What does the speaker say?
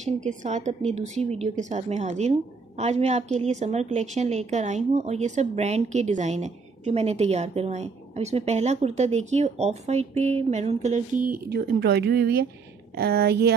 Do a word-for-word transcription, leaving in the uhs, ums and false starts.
के साथ अपनी दूसरी वीडियो के साथ मैं हाजिर हूँ। आज मैं आपके लिए समर कलेक्शन लेकर आई हूँ और ये सब ब्रांड के डिज़ाइन है जो मैंने तैयार करवाए हैं। अब इसमें पहला कुर्ता देखिए, ऑफ वाइट पे मैरून कलर की जो एम्ब्रॉयडरी हुई है, ये।